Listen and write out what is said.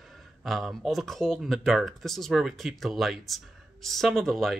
All the cold and the dark. This is where we keep the lights. Some of the lights.